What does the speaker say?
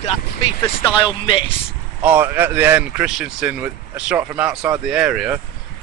That FIFA-style miss. Oh, at the end, Christensen with a shot from outside the area.